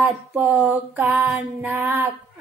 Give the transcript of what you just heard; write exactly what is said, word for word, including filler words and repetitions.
Pekanak.